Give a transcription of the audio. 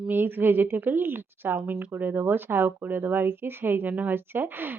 Mix vegetable chowmein করে দেবো, চাউ করে দেবো আর কি। সেই জন্য হচ্ছে।